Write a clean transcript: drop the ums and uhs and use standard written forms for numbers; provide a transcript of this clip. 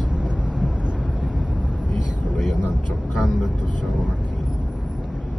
Híjole, ya andan chocando estos chavos aquí.